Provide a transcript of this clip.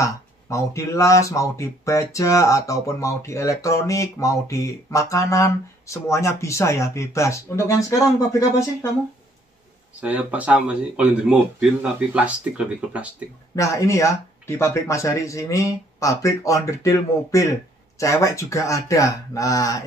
Mau di las, mau di baja, ataupun mau di elektronik, mau di makanan, semuanya bisa ya, bebas. Untuk yang sekarang pabrik apa sih kamu? Saya Pak sama sih, onderdil mobil tapi plastik, lebih ke plastik. Nah ini ya, di pabrik Mas Hari sini, pabrik onderdil mobil. Cewek juga ada. Nah,